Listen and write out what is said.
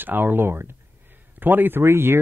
Our Lord. 23 years.